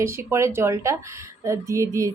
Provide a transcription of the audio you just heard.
বেশি করে জলটা দিয়ে দিয়েছি।